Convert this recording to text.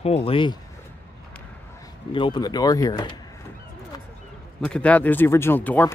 Holy. You can open the door here. Look at that. There's the original door.